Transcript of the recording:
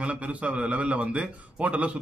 பெருசா லெவல்ல வந்து ஹோட்டல்ல.